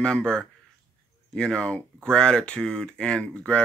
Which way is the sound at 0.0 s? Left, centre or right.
Centre.